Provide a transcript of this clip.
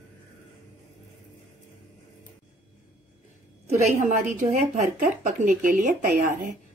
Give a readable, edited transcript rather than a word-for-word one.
तुरई हमारी जो है भरकर पकने के लिए तैयार है।